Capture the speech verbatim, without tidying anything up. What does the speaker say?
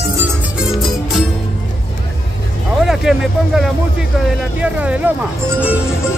Ahora que me ponga la música de la tierra de Loma.